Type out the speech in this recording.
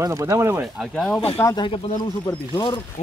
Bueno, pues démosle, pues. Aquí hay bastante, hay que poner un supervisor.